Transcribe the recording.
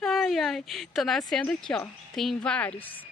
Ai, ai. Tá nascendo aqui, ó. Tem vários.